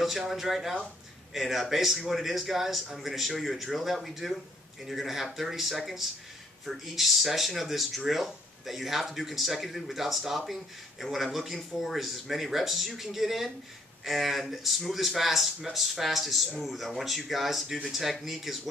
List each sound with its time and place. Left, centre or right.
0.0 s speech: centre